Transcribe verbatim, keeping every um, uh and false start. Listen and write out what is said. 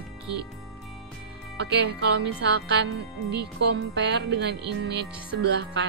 Oke, kalau misalkan di compare dengan image sebelah kanan.